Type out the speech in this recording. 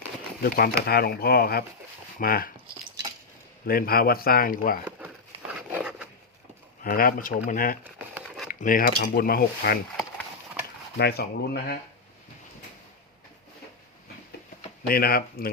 ด้วยความศรัทธาหลวงพ่อครับ มา เล่นพาวัดสร้างดีกว่า มาครับมาชมกันฮะ นี่ครับทำบุญมา6,000ได้สองรุ่นนะฮะ นี่นะครับ